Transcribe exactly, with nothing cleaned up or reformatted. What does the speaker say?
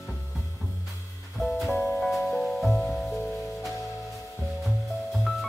(no speech)